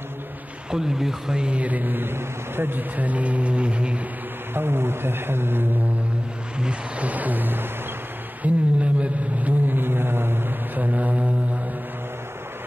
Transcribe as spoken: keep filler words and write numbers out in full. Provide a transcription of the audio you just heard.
قل بخير تجتنيه أو تحلى بالسكوت، إنما الدنيا فناء.